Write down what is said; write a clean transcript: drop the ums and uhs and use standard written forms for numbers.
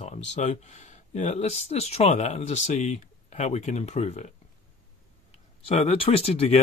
So yeah, let's try that and just see how we can improve it. So they're twisted together.